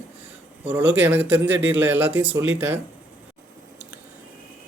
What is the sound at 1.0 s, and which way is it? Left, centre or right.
A man's voice, centre.